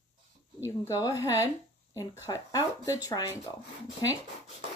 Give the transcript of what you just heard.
You can go ahead and cut out the triangle, okay?